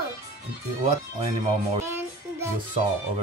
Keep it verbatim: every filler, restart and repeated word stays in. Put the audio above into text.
What animal more And the you saw over?